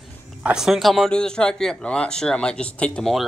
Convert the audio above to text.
I think I'm going to do this tractor yet, but I'm not sure. I might just take the motor.